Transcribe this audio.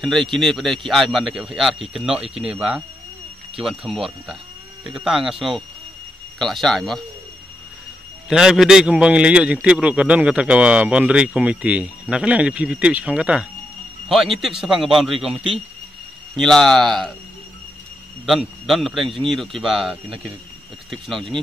Hynrei kine pat de ki ai man da ka FIR ki kynnoh ïa kine ba ki wan thombor kumta. Te kata nga sngew ka la shai mo. Te hai phi dei kumba ngi la ïoh jingtip ruh ka don kata ka boundary committee. Na ka liang jong phi phi tip shaphang kata? Hooid, ngi tip shaphang ka boundary committee. Ngi la don na pdeng jong ngi ruh kiba kine ki tip shnong jong ngi.